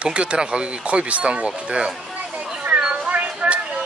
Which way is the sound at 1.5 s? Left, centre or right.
Right.